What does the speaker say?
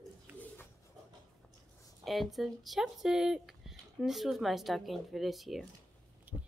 And some chapstick. And this was my stocking for this year.